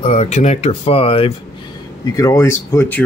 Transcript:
Connector 5. You could always put